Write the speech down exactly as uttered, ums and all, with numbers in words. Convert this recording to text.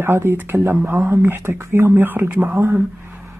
عادي يتكلم معاهم، يحتك فيهم، يخرج معاهم.